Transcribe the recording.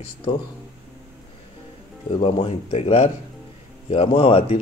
Listo. Entonces vamos a integrar y vamos a batir.